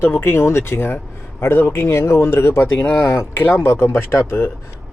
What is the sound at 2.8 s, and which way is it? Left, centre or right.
Speech, left.